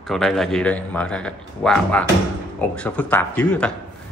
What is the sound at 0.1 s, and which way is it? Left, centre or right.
A man's voice, centre.